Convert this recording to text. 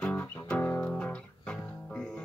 (no speech)